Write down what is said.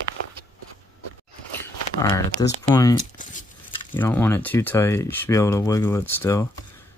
Alright, at this point, you don't want it too tight. You should be able to wiggle it still.